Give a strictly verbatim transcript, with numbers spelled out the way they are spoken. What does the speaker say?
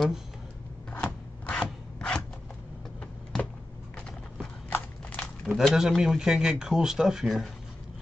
But that doesn't mean we can't get cool stuff here.